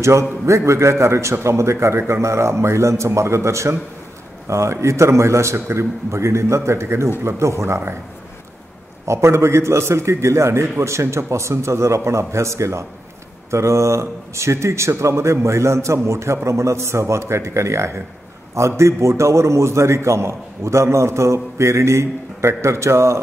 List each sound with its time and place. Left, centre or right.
0.0 s speech: right
9.0 s speech: right